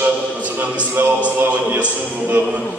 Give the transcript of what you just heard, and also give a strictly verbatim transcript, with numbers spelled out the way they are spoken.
Національний славань є символами.